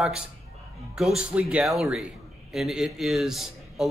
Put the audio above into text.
Ghostly Gallery, and it is a